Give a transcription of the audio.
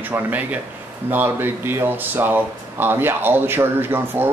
Each one to make it. Not a big deal. So yeah, all the chargers going forward.